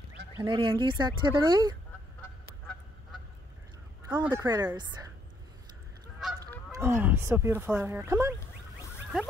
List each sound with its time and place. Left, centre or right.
0.4 s speech: right
4.2 s speech: centre
6.1 s goose: centre
6.7 s speech: centre